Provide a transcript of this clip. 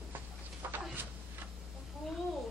哎喲，